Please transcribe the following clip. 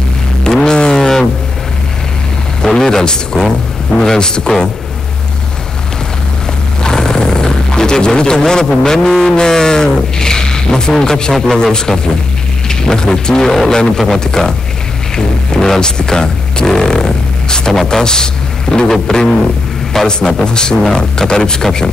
Είναι πολύ ρεαλιστικό, είναι ρεαλιστικό. Γιατί το μόνο που μένει είναι να φύγουν κάποια όπλα από το αεροσκάφη. Μέχρι εκεί όλα είναι πραγματικά, είναι ρεαλιστικά και σταματάς λίγο πριν πάρεις την απόφαση να καταρρίψεις κάποιον.